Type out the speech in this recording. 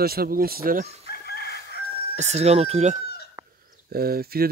Arkadaşlar bugün sizlere ısırgan otuyla fide.